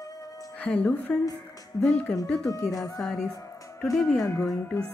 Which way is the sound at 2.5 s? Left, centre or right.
Left.